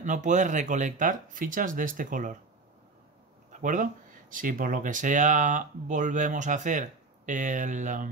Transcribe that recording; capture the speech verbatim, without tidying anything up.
No puede recolectar fichas de este color. ¿De acuerdo? Si por lo que sea volvemos a hacer el,